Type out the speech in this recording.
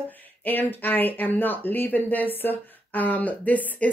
And I am not leaving this. This is.